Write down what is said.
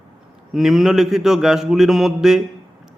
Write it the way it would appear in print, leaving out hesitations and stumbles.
নিম্নলিখিত গ্যাসগুলির মধ্যে।